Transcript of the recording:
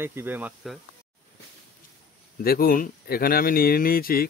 কীভাবে মাখতে হয়। দেখুন, এখানে আমি নিয়ে নিয়েছি।